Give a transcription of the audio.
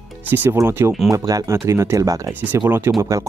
Si se volonte w, mwen pral antre nan tèl bagay. Si se volonte w, mwen pral.